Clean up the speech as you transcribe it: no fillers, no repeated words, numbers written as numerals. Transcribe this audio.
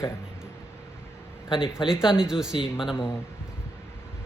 కానీ ఫలితాన్ని చూసి మనము.